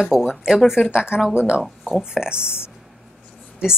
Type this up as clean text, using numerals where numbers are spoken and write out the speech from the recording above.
Boa. Eu prefiro tacar no algodão, confesso.